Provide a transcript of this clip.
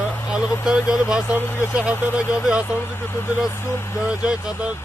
Helikoptere gelip hasarımızı geçen hafta da geldi, hasarımızı götürdüler. Son dereceye kadar.